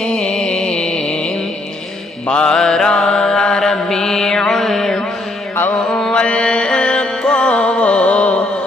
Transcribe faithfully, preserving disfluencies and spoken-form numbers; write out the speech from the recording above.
बारह रबीउल अव्वल को।